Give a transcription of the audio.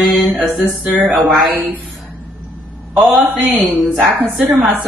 A sister, a wife, all things. I consider myself.